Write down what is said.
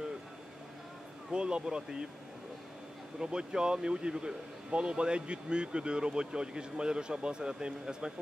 Kollaboratív robotja, mi úgy hívjuk, hogy valóban együttműködő robotja, hogy kicsit magyarosabban szeretném ezt megfogalmazni.